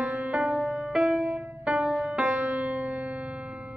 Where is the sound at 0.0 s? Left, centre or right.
Centre.